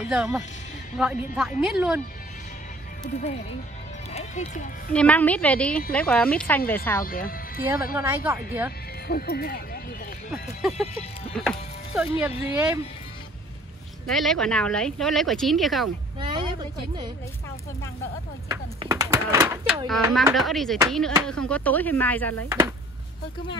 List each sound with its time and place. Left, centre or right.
0.0 s speech: centre
3.0 s speech: left
4.1 s music: left
4.9 s speech: centre
7.1 s speech: left
7.7 s speech: centre
9.0 s speech: left
11.3 s speech: centre
14.0 s speech: centre
16.2 s a sound: centre
18.5 s a sound: centre
20.3 s speech: centre